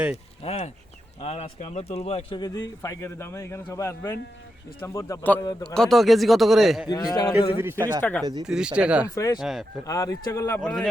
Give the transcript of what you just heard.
হ্যাঁ, আর আজকে আমরা তুলবো 100 কেজি পাইকারি দামে। এখানে সবাই আসবেন ইসলামপুর জব্বার দোকানে। কত কেজি, কত করে? 30 টাকা। কেজি 30 টাকা। 30 টাকা। একদম ফ্রেশ। হ্যাঁ। আর ইচ্ছা করলে আপনারা।